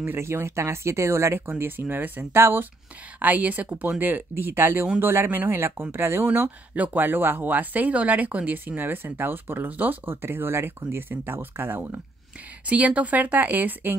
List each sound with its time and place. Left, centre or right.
0.2 s speech: right
1.6 s speech: right
3.2 s speech: right
6.7 s speech: right
12.6 s speech: right